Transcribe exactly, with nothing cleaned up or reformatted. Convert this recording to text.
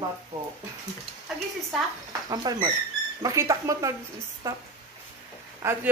Po. Agi si stop? Ampay mo. Makita mo nag-stop. At.